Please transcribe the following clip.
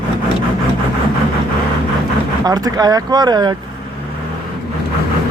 Artık ayak var ya ayak.